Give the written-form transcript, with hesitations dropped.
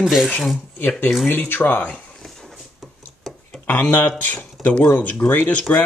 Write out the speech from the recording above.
Condition if they really try. I'm not the world's greatest